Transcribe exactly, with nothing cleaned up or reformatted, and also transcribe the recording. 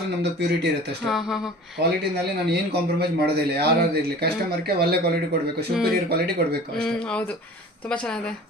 ನಮ್ದು ಪ್ಯೂರಿಟಿ ಇರುತ್ತೆ ಅಷ್ಟೇ. ಹಾಂ ಹಾಂ ಹಾಂ ಕ್ವಾಲಿಟಿನಲ್ಲಿ ನಾನು ಏನು ಕಾಂಪ್ರಮೈಸ್ ಮಾಡೋದಿಲ್ಲ. ಯಾರಾದ್ರೂ ಇರಲಿ, ಕಸ್ಟಮರ್ಗೆ ಒಳ್ಳೆ ಕ್ವಾಲಿಟಿ ಕೊಡಬೇಕು, ಸುಪೀರಿಯರ್ ಕ್ವಾಲಿಟಿ ಕೊಡಬೇಕು ಅಷ್ಟೇ. ಹ್ಮ್ ಹೌದು, ತುಂಬಾ ಚೆನ್ನಾಗಿದೆ.